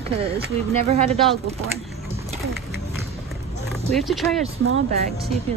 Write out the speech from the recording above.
Because we've never had a dog before. We have to try a small bag to see if he